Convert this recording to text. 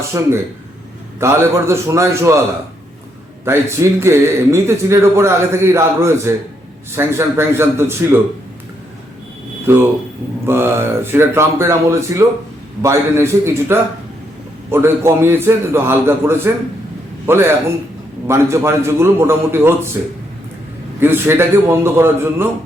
সঙ্গে, তাহলে পরে তো সোনাই সোহাগা। তাই চীনকে এমনিতে চীনের ওপরে আগে থেকেই রাগ রয়েছে, স্যাংশন ফ্যাংশন তো ছিল, তো সেটা ট্রাম্পের আমলে ছিল, বাইডেন এসে কিছুটা ওটা কমিয়েছেন, একটু হালকা করেছেন, ফলে এখন বাণিজ্য ফাণিজ্যগুলো মোটামুটি হচ্ছে। কিন্তু সেটাকে বন্ধ করার জন্য।